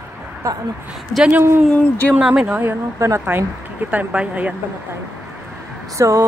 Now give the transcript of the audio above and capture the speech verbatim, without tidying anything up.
Ta, ano. Diyan yung gym namin, oh. Ayan, oh, Bannatyne. Kikita ba? Ayan, Bannatyne. So,